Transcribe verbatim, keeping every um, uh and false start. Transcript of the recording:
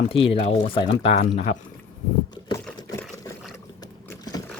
ที่เราใส่น้ำตาลนะครับ